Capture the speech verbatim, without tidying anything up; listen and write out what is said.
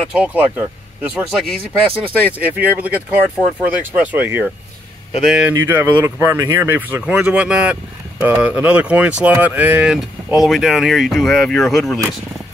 A toll collector. This works like E Z Pass in the States if you're able to get the card for it for the expressway here. And then you do have a little compartment here, maybe for some coins and whatnot. Uh, another coin slot, and all the way down here you do have your hood release.